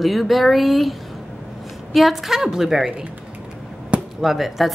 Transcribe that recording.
Blueberry. Yeah, it's kind of blueberry. Love it. That's